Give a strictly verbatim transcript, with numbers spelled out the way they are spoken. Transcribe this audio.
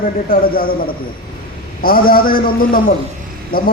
വേണ്ടിയിട്ടാണ് ജാഥ നടത്തിയത്. ആ ജാഥയിലൊന്നും നമ്മൾ നമ്മൾ.